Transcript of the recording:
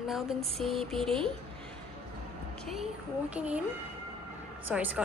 Melbourne CBD. Okay, walking in. Sorry, it's got